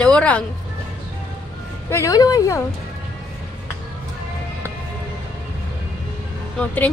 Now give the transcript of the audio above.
Ada orang. Ada orang ya. Oh, train.